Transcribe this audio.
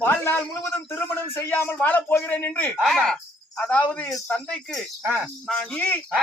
வாழ்நாள் முழுவதும் திருமணம் செய்யாமல் வாழப் போகிறேன் என்று. அதாவது தந்தைக்கு நான்.